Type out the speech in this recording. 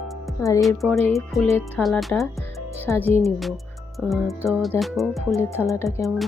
আর এরপরেই ফুলের থালাটা সাজিয়ে নিব। তো দেখো ফুলের থালাটা কেমন।